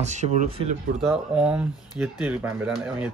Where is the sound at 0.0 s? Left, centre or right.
Right.